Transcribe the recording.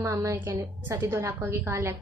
මම ඒ කියන්නේ සති 12ක් වගේ කාලයක්.